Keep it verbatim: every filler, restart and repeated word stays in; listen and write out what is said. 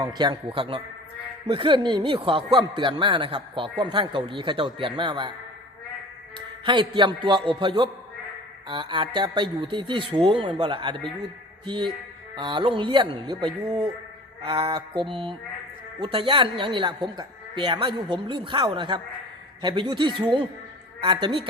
องแข้งกูคักเนาะ เมื่อคืนนี้มีขอความเตือนมานะครับ ขอความทางเกาหลีเขาเจ้าเตือนมาว่า ให้เตรียมตัวอพยพ อาอาจจะไปอยู่ที่ที่สูงแมันบ่ล่ะอาจจะไปอยู่ที่อ่าโรงเรียนหรือไปอยู่อ่ากรม อุทยานอหย่างนี้แหละผมก็แปลมาอยู่ผมลืมเข้านะครับ ให้ไปอยู่ที่สูง อาจจะมี